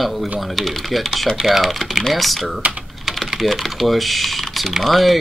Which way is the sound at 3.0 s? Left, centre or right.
Centre.